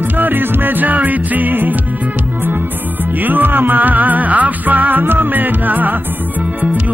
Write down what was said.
God is majority. You are my Alpha and Omega.